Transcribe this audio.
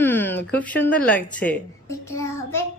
খুব সুন্দর লাগছে। দেখলে হবে।